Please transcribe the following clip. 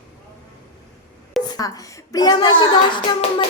প্রিয়া মাসি 10টা মোমবাতি।